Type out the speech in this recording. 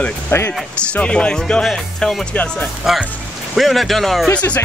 I had stuff. Anyways, go ahead. Tell them what you got to say. All right. We haven't done our. This is an